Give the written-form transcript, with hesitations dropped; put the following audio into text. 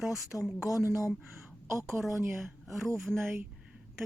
Prostą, gonną, o koronie równej.